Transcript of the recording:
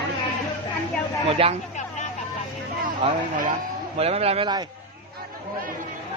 หมดยัง อ๋อหมดยังหมดแล้วไม่เป็นไรไม่เป็นไร